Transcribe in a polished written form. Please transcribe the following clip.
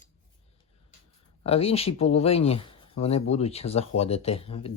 А в іншій половині вони будуть заходити.